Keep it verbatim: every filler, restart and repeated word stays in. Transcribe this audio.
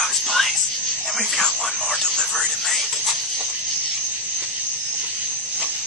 Place, and we've got one more delivery to make.